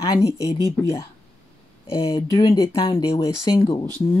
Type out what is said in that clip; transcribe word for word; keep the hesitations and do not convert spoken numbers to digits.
Annie Idibia uh, during the time they were singles.